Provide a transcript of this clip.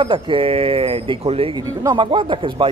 Guarda che dei colleghi dicono, no, ma guarda che sbagli.